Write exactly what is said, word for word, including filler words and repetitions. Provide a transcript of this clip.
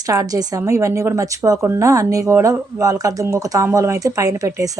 Start చేసాము. ఇవన్నీ కూడా మర్చిపోకుండా అన్నీ కూడా వాళ్ళకి అర్థం ఒక తాంబూలం అయితే పైన పెట్టేసాము.